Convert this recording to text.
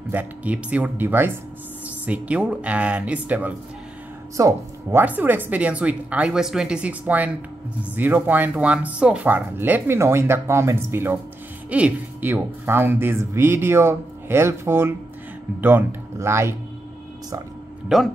That keeps your device secure and stable. So, what's your experience with iOS 26.0.1 so far? Let me know in the comments below. If you found this video helpful, don't